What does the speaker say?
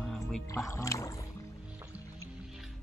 វែកប៉ះទៅ។